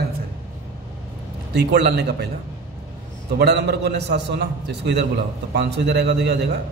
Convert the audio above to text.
Answer. तो equal डालने का पहला, तो बड़ा नंबर कौन है 700 ना, तो इसको इधर बुलाओ, तो 500 इधर आएगा तो क्या आ जाएगा?